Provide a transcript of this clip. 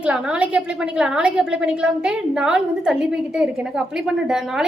நாளைக்கு அப்ளை பண்ணிக்கலாம், நாளைக்கு அப்ளை பண்ணிக்கலாம்ட்டு நாள் வந்து தள்ளி போய்கிட்டே இருக்கு. எனக்கு அப்ளை பண்ண நாளை.